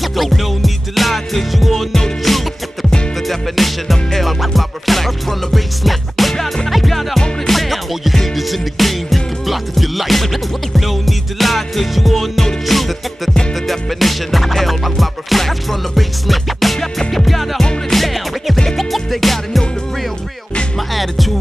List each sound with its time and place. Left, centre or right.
0.0 s music: centre
20.9 s music: centre